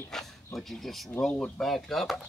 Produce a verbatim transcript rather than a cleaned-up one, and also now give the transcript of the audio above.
But you just roll it back up.